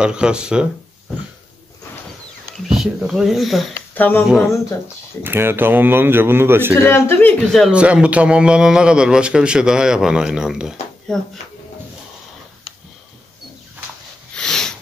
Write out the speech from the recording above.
Arkası. Şöyle koyayım da tamamlanınca. Ya tamamlanınca bunu da çekelim. Ütülendi mi güzel olur. Sen bu tamamlanana kadar başka bir şey daha yapan aynı anda. Yap.